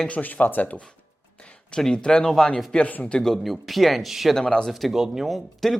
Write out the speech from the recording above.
Większość facetów. Czyli trenowanie w pierwszym tygodniu 5-7 razy w tygodniu, tylko